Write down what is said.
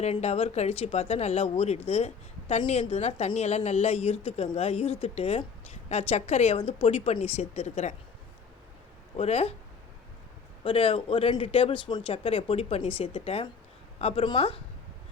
2 hour கழித்து பார்த்தா நல்லா ஊறிடுது. தண்ணி இருந்ததுன்னா தண்ணியெல்லாம் நல்லா இருத்துக்கோங்க. இருத்துட்டு நான் சர்க்கரையை வந்து பொடி பண்ணி சேர்த்துருக்குறேன். ஒரு ஒரு ஒரு 2 டேபிள் ஸ்பூன் சர்க்கரையை பொடி பண்ணி சேர்த்துட்டேன். அப்புறமா.